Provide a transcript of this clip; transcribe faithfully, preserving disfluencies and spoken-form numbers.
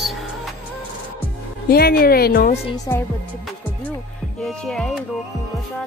यहाँनिर हेर्नुहोस् यी सयपत्री फुलको बिउ, यो चाहिँ है रोप्नुपर्छ।